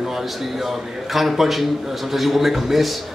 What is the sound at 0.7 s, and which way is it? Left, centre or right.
A man's voice, centre.